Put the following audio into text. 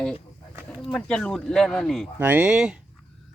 มันจะหลุดแล้วนะนี่ ไหน